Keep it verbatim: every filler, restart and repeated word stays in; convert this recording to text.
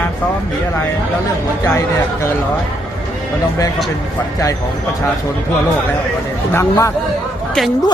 การซ้อมหนีอะไร แล้วเรื่องหัวใจเนี่ยเกินร้อย มันน้องแบงค์เขาเป็นขวัญใจของประชาชนทั่วโลกแล้วตอนนี้ ดังมาก เก่งด้วย